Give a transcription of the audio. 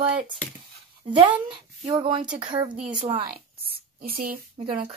But then you're going to curve these lines. You see, you're going to